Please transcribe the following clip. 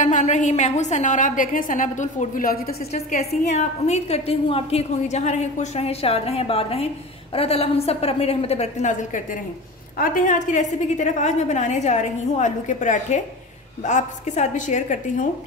रहमान रहीम। मैं हूं सना और आप देख रहे हैं सना बतूल फूड व्लॉग जी। तो सिस्टर्स कैसी हैं आप? उम्मीद करती हूँ आप ठीक होंगी, जहाँ रहें खुश रहें, शाद रहें, आबाद रहें और अल्लाह ताला हम सब पर अपनी रहमत बरकत नाजिल करते रहें। आते हैं आज की रेसिपी की तरफ। आज मैं बनाने जा रही हूँ आलू के पराठे, आपके साथ भी शेयर करती हूँ।